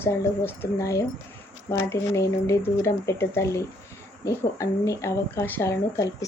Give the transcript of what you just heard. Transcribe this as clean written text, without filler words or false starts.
వస్తున్నాయో వాటిని నీ నుండి దూరం పెట్టు తల్లి. నీకు అన్ని అవకాశాలను కల్పిస్తాను.